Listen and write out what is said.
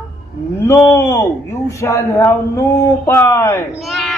No, you shall have no pie.